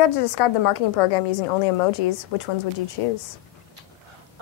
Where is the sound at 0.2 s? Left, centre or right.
Left.